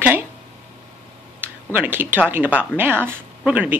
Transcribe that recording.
Okay? We're going to keep talking about math. We're going to be